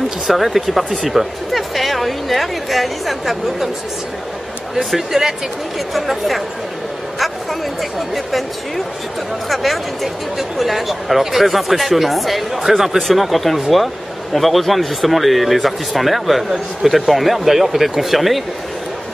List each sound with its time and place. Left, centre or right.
0.3 s speech: centre
4.9 s a man's voice: centre
8.1 s a man's voice: centre